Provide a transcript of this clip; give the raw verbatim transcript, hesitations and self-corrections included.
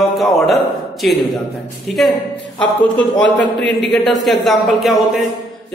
का order change हो जाता है। ठीक है, अब कुछ कुछ ऑल्फैक्टरी इंडिकेटर्स के एग्जाम्पल क्या होते हैं?